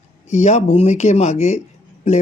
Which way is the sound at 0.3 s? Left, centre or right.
Left.